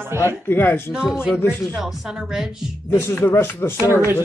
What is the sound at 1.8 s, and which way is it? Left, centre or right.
Speech, centre.